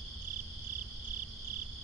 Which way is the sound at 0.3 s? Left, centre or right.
Right.